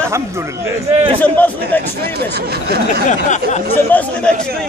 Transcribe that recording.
Alhamdulillah. He's a Muslim extremist. He's a Muslim extremist.